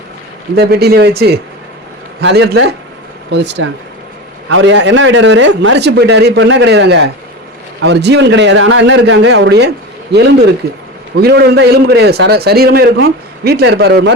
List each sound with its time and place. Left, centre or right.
0.5 s a man's voice: right
2.2 s a man's voice: right